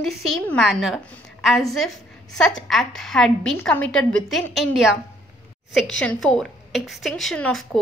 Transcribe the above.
The same manner as if such act had been committed within India. Section 4. Extinction of